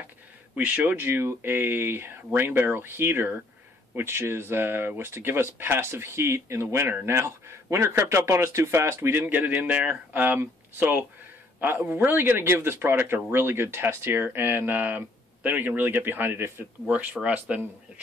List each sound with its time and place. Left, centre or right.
0.6 s speech: right
17.2 s speech: centre